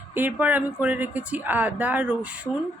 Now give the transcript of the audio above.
এরপর আমি করে রেখেছি আদা, রসুন।